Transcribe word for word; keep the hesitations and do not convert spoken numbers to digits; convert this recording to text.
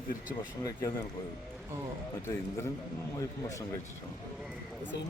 തിരിച്ച് ഭക്ഷണം കഴിക്കാതെയാണ് പോയത്. മറ്റേ ഇന്ദ്രൻ വൈഫും ഭക്ഷണം കഴിച്ചിട്ടാണ് പോയത്.